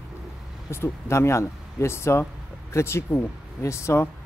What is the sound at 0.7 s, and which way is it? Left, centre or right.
Speech, left.